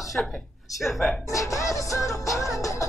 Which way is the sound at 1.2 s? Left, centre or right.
Left.